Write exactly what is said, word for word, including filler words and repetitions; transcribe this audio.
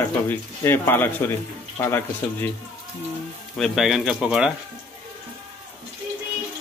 गोभी, ए पालक, सॉरी पालक की सब्जी, ये बैगन का पकौड़ा।